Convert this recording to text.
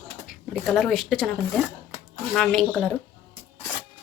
ನೋಡಿ, ಕಲರು ಎಷ್ಟು ಚೆನ್ನಾಗಿ ಬಂದಿದೆ, ಮ್ಯಾಂಗೋ ಕಲರು.